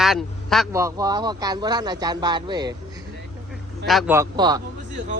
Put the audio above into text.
ารทักบอกพ่อพ่อการบ่ท่านอาจารย์บาทเว้ย ทักบอกพ่อ ผมไปซื้อเขา